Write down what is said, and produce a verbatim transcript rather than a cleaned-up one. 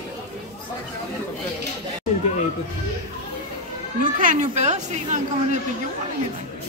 Silkeabe. Nu kan han jo bedre se, når han kommer ned på jorden, Henrik.